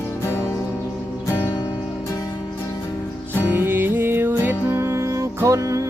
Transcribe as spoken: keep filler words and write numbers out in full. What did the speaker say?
เหงา ชีวิต คน